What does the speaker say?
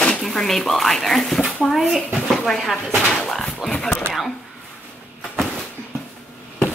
Anything from Madewell either. Why do I have this on my lap? Let me put it down.